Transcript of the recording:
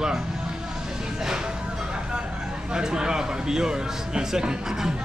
That $20 about to be yours in a second.